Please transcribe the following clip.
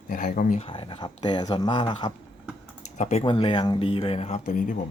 ในไทยก็มีขายนะครับ แต่ส่วนมากนะครับ สเปคมันแรงดีเลยนะครับ ตัวนี้ที่ผม